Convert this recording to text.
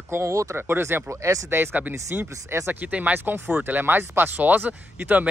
Com outra, por exemplo, S10 cabine simples, essa aqui tem mais conforto, ela é mais espaçosa e também